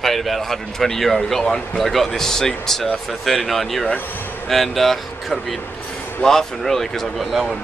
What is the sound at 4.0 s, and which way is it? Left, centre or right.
Speech, left.